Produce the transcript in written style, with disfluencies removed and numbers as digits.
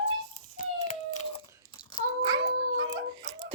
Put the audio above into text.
Aa.